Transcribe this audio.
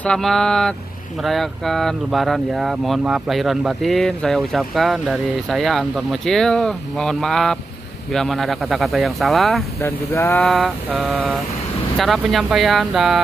Selamat merayakan Lebaran ya. Mohon maaf lahir dan batin saya ucapkan dari saya Anton Mocil. Mohon maaf bila mana ada kata-kata yang salah dan juga cara penyampaian.